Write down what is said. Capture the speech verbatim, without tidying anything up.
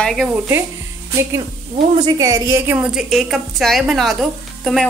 कि वो उठे, लेकिन वो मुझे कह रही है कि मुझे एक कप चाय बना दो तो मैं।